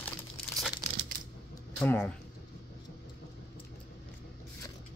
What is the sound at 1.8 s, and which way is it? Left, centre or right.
Speech, centre.